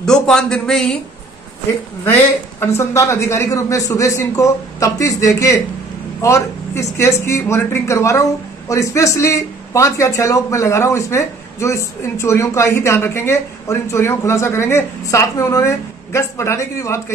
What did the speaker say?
2-5 दिन में ही एक नए अनुसंधान अधिकारी के रूप में सुबेश सिंह को तफ्तीश देके और इस केस की मॉनिटरिंग करवा रहा हूं और स्पेशली 5 या 6 लोग मैं लगा रहा हूं इसमें जो इन चोरियों का ही ध्यान रखेंगे और इन चोरियों का खुलासा करेंगे। साथ में उन्होंने गश्त बढ़ाने की भी बात कही।